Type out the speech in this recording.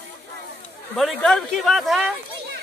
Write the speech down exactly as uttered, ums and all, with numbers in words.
बड़ी गर्व की बात है।